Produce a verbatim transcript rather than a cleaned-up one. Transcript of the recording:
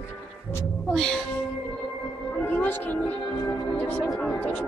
Ой. Ангелочки, они. Где все.